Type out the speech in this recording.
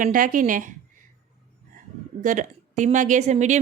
ઢાંકીને ધીમા ગેસે મીડિયમ.